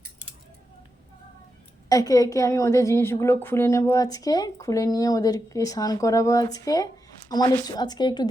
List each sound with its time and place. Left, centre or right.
1.9 s a woman's voice: centre